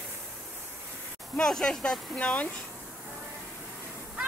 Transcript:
Możesz dotknąć.